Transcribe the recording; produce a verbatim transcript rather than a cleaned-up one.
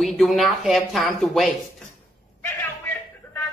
We do not have time to waste.